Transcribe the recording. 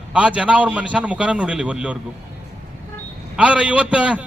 ಆ ಜನ ಅವ್ರ ಮನುಷ್ಯನ ಮುಖನ ನೋಡಿಲ್ಲ ಇಲ್ಲಿವರೆಗೂ. ಆದ್ರೆ ಇವತ್ತ.